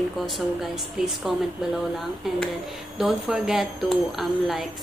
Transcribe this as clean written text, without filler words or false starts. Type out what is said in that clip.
Ko. So guys, please comment below lang, and then don't forget to like,